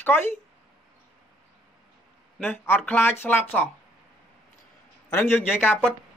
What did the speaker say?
ឆ្កុយនេះអត់ខ្លាចស្លាប់សោះអានឹងយើងនិយាយការពិត។